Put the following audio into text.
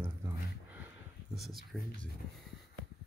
Lived down here. This is crazy.